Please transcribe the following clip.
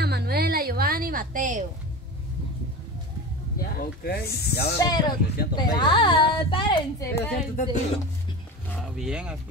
Manuela, Giovanni, Mateo. Ya. Ok. Pero, espérense, espérense. Ah, bien aquí.